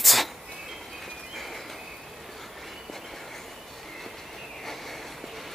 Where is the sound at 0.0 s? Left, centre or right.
Centre.